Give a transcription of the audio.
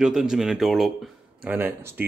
25 മിനിറ്റോളം അതിനെ സ്റ്റീം.